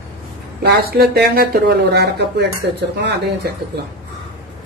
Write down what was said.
லாஸ்ட்டில் தேங்காய் துருவல் ஒரு அரை கப்பு எடுத்து வச்சுருக்கோம், அதையும் சேர்த்துக்கலாம்.